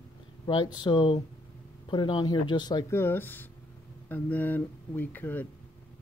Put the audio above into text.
Right, so put it on here just like this, and then we could